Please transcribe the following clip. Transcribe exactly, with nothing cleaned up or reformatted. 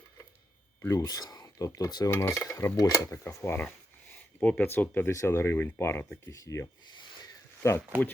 Плюс. Тобто це у нас робоча така фара. По п'ятсот п'ятдесят гривень пара таких є. Так, потім.